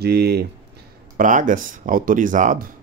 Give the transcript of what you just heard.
De pragas autorizado.